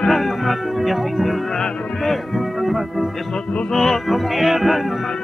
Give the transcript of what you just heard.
Nomás, y así cerrados me gustan más, esos tus ojos cierran nomás.